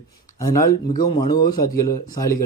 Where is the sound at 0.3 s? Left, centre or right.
Centre.